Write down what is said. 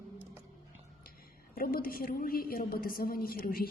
Роботи-хірурги і роботизовані хірургічні.